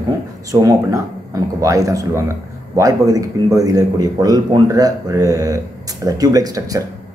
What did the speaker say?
Stroma அப்படின்னா நமக்கு வாய் தான் சொல்லுவாங்க. வாய் பகுதிக்கு பின்பகுதியில் இருக்கக்கூடிய குழல் போன்ற ஒரு அந்த டியூப்லைக் ஸ்ட்ரக்சர்.